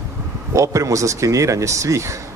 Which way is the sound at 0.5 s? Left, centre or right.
Right.